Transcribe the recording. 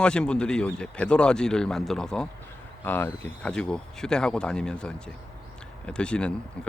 하신 분들이 요 이제 배도라지를 만들어서 이렇게 가지고 휴대하고 다니면서 이제 드시는.